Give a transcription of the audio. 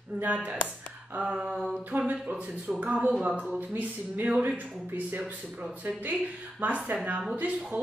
ნატას 12%-ს რო გამოვაკლოთ მისი მეორე ჯგუფის 6%, მასთან ამოდის მხოლოდ.